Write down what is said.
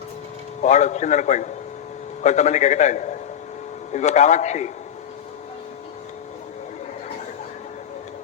వాడు వచ్చిందనుకోండి, కొంతమందికి ఎగతాళి, ఇదిగో కామాక్షి.